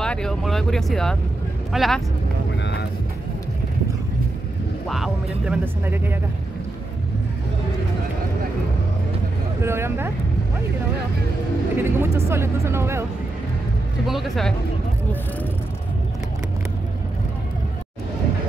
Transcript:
Muero de curiosidad. Hola. Buenas. Wow, miren el tremendo escenario que hay acá. ¿Lo logran ver? Ay, que no veo. Es que tengo mucho sol, entonces no veo. Supongo que se ve. Uf.